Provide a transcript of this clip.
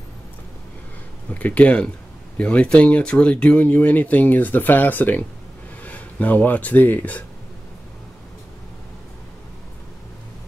Look again. The only thing that's really doing you anything is the faceting. Now watch these.